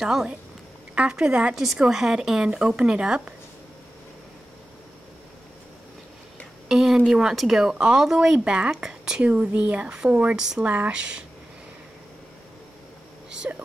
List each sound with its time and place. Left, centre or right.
0.0 s speech: centre
6.7 s a sound: centre
7.1 s speech: centre
9.2 s speech: right
13.5 s speech: right